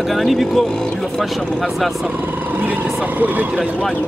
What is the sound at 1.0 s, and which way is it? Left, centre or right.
Speech, centre.